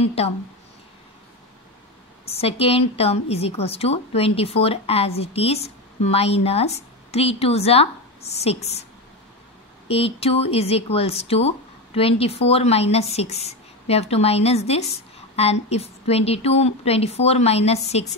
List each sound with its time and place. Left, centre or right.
0.0 s a woman's voice: centre
2.2 s a woman's voice: centre
9.8 s a woman's voice: centre